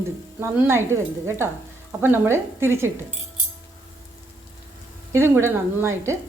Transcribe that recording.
നന്നായിട്ട് വെന്ത് കേട്ടോ. അപ്പം നമ്മൾ തിരിച്ചിട്ട് ഇതും കൂടെ നന്നായിട്ട്.